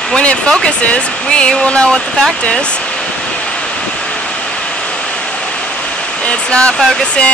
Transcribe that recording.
When it focuses, we will know what the fact is. It's not focusing.